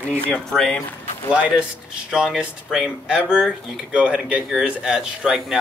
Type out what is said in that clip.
Magnesium frame, lightest, strongest frame ever. You could go ahead and get yours at StrikeNow.